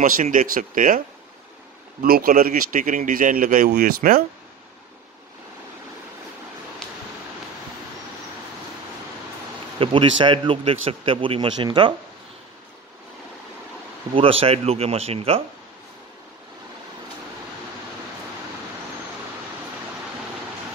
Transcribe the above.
Machine देख सकते हैं, ब्लू कलर की स्टिकरिंग डिजाइन लगाई हुई है इसमें। ये पूरी साइड लुक देख सकते हैं पूरी मशीन का, पूरा साइड लुक है मशीन का।